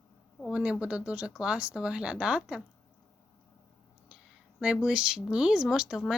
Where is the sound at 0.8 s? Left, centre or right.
Centre.